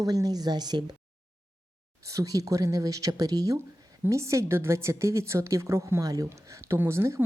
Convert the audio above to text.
Засіб. Сухі кореневища пирію містять до 20% крохмалю, тому з них